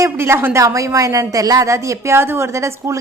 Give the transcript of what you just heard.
இப்படிலாம் வந்து அமையுமா என்னன்னு தெரியல. அதாவது எப்பயாவது ஒரு தடவை ஸ்கூலுக்கு.